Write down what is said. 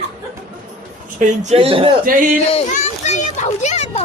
चैन. भाऊजी.